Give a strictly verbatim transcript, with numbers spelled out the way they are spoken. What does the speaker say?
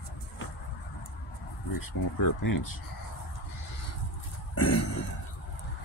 Very small pair of pants.